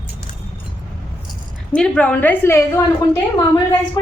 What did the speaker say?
మీరు brown rice లేదు అనుకుంటే మామూలు రైస్ కూడా.